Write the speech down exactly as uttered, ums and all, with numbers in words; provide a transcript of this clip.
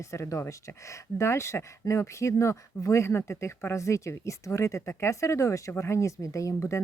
Середовище. Далі необхідно вигнати тих паразитів і створити таке середовище в організмі, де їм буде.